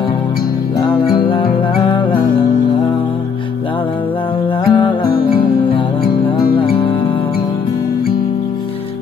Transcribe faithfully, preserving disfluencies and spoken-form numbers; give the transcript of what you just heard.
La la la la la la la la la la la la la la la.